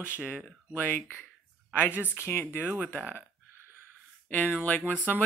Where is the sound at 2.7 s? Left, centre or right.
Right.